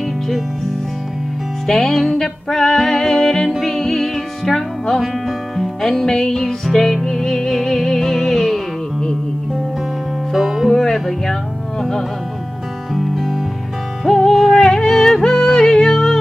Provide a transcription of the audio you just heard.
Stand upright and be strong, and may you stay forever young. Forever young.